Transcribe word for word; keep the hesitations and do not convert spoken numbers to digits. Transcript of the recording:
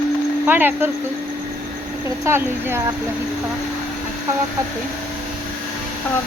पाड्या करतोय. इकडे चालू आहे ज्या आपला ही खवा खवा खातोय खवा.